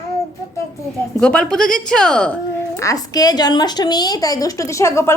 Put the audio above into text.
গোপাল পুজো দিচ্ছ? আজকে জন্মাষ্টমী, তাই দুষ্টু তিশা গোপাল।